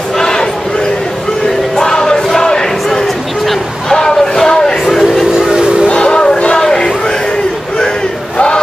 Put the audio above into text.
Palestine! Palestine! Palestine!